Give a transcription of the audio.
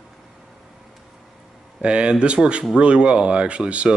And this works really well, actually. So